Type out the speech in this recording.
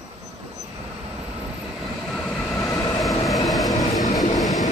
(no speech)